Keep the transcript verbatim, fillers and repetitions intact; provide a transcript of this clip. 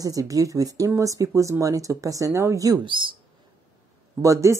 Built with Imo's people's money to personal use. But this.